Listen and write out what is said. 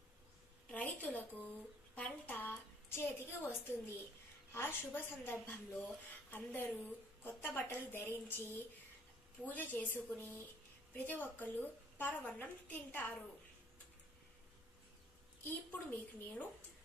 రైతులకు పంట చేతికి వస్తుంది. ఆ శుభ సందర్భంలో అందరూ కొత్త బట్టలు ధరించి పూజ చేసుకుని ప్రతి ఒక్కరు పరమాన్నం తింటారు. ఇప్పుడు మీకు నేను.